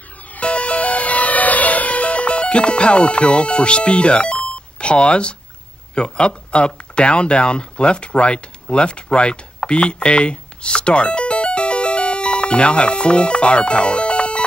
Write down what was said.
Get the power pill for speed up. Pause. Go up, up, down, down, left, right, left, right, B, A, start. You now have full firepower.